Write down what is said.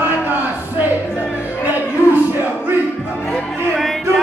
My God says that you shall reap in due.